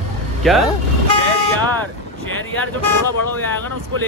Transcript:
क्या? शहरयार जब थोड़ा बड़ा हो जाएगा ना उसको।